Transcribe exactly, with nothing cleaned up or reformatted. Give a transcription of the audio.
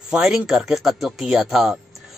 Firing करके कत्ल किया था।